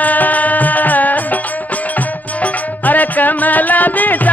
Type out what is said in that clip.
अरे कमला।